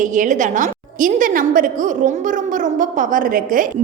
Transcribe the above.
எழுதணும். இந்த நம்பருக்கு ரொம்ப ரொம்ப ரொம்ப பவர் இருக்கு.